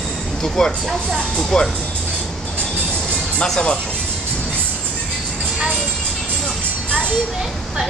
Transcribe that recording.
Tu cuerpo, tu cuerpo. Más abajo. Ahí, no, ahí ven.